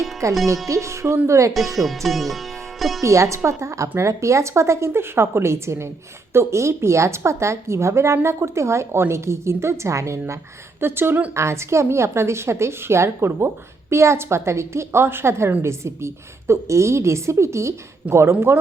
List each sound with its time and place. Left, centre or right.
0.2 s speech: right
1.8 s speech: centre
3.0 s a woman's voice: right
10.8 s speech: right
11.3 s a woman's voice: right